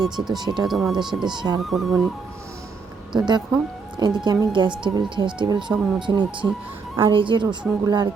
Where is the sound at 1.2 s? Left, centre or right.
Centre.